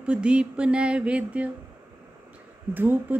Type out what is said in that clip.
दीप नैवेद्य, धूप।